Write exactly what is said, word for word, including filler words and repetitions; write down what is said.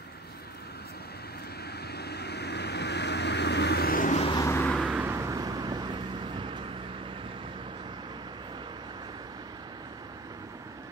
(no speech)